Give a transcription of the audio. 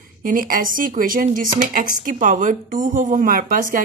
यानी ऐसी इक्वेशन जिसमें x की पावर 2 हो वो हमारे पास क्या।